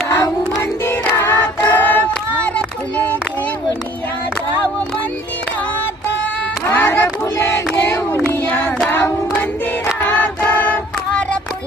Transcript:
जाऊ मंदिरात. हार फुले घेऊन या जाऊ मंदिरात. हार फुले घेऊन या जाऊ मंदिरात. हार फुले.